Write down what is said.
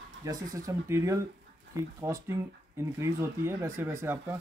जैसे जैसे मटेरियल की कॉस्टिंग इंक्रीज़ होती है वैसे वैसे आपका।